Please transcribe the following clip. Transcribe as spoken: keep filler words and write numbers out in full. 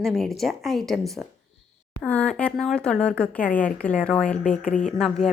മേടിച്ച items. എറണാകുളത്തുള്ളവർക്കൊക്കെ അറിയാമായിരിക്കുമല്ലേ, royal bakery, Navya.